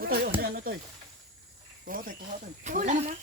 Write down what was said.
Ito, oh, yan, ito. Kuha tayo, kuha tayo. Wala na.